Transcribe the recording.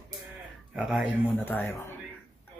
Kakain muna tayo.